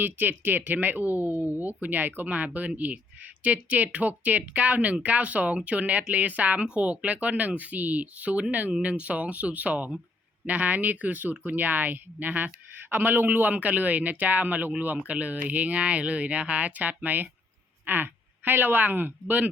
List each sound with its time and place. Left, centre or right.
0.0 s speech: right